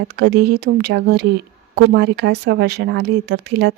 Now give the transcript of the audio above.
कधीही तुमच्या घरी कुमारिका सवाष्ण आली तर तिला.